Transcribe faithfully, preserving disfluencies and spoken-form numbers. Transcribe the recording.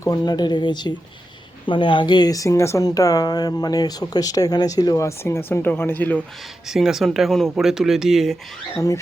কর্নারে রেখেছি। মানে আগে সিংহাসনটা, মানে শোকেসটা এখানে ছিল আর সিংহাসনটা ওখানে ছিল। সিংহাসনটা এখন ওপরে তুলে দিয়ে আমি।